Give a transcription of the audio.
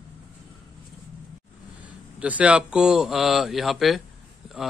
जैसे आपको यहाँ पे।